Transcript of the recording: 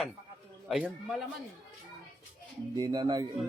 Ayan. Malaman. Hindi na.